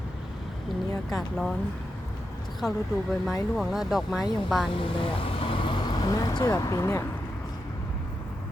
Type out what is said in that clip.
ปีนี้อากาศร้อน จะเข้าฤดูใบไม้ร่วงแล้ว ดอกไม้ยังบานอยู่เลยอะ ไม่น่าเชื่อปีเนี้ย